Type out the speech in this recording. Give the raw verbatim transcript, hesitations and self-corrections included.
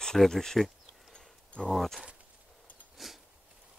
Следующий. Вот.